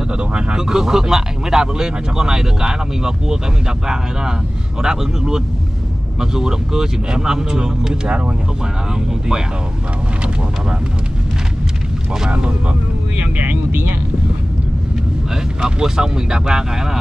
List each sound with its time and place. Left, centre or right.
0.2 s speech: right
0.7 s speech: centre
12.1 s speech: centre
13.7 s speech: right
15.6 s speech: centre